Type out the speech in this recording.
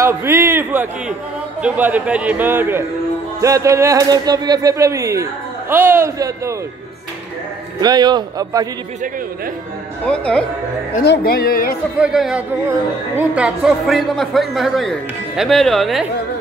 Ao vivo aqui do Bar de Pé de Manga. Seu Antônio, erra não, senão fica feio pra mim. Ô, seu Antônio. Ganhou. A partida difícil você ganhou, né? Eu não ganhei. Essa foi ganhada, lutado, sofrida, mas ganhei. É melhor, né?